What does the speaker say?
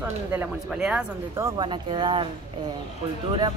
Son de la municipalidad, son de todos, van a quedar cultura.